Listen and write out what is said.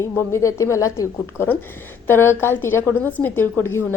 Mummy देते मला तिळकूट करून, तर काल तिच्याकडूनच मी तिळकूट घेऊन.